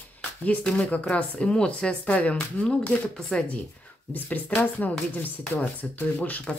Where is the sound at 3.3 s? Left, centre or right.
Centre.